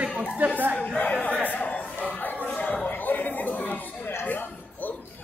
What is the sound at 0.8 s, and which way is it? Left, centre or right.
Speech, left.